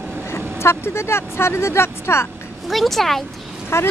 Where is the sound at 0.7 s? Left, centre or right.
Left.